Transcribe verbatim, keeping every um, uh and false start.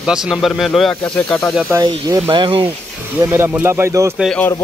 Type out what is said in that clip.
दस नंबर में लोहा कैसे काटा जाता है। ये मैं हूँ, ये मेरा मुल्ला भाई दोस्त है और।